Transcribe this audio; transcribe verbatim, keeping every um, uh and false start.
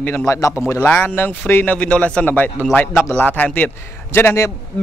មានតម្លៃដប់ប្រាំមួយដុល្លារនិង free នៅ Windows License តម្លៃតម្លៃដប់ដុល្លារថែមទៀត។អញ្ចឹងអ្នកនាង។